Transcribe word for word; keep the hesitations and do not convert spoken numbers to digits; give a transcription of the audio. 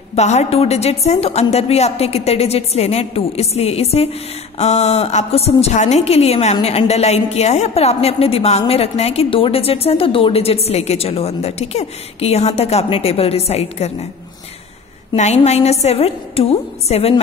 बाहर two digits हैं तो अंदर भी आपने कितने डिजिट्स लेने हैं, टू। इसलिए इसे आ, आपको समझाने के लिए मैम ने अंडरलाइन किया है, पर आपने अपने दिमाग में रखना है कि दो डिजिट्स हैं तो दो डिजिट्स लेके चलो अंदर, ठीक है, कि यहाँ तक आपने टेबल रिसाइट करना है। Nine minus seven two, seven.